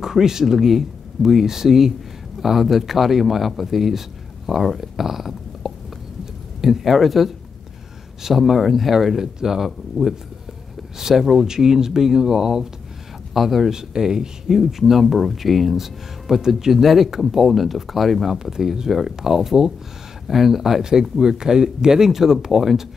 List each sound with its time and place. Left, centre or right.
0.0 s speech: centre
13.3 s speech: centre
13.7 s speech: centre
18.4 s speech: centre